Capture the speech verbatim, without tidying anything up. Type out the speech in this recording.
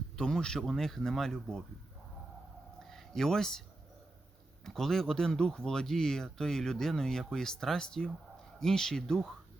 Тому що у них нема любові. І ось, коли один дух володіє тою людиною якоюсь страстю, інший дух.